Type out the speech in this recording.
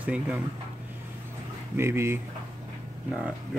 Think I'm maybe not.